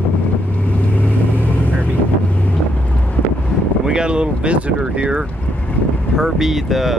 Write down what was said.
Herbie. We got a little visitor here, Herbie the